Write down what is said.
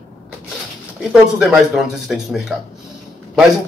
E todos os demais drones existentes no mercado. Mas